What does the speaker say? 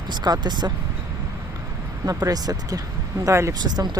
Спускатися на присядки. Давай ліпше з там.